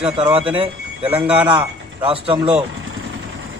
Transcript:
తర్వాతనే తెలంగాణ రాష్ట్రంలో.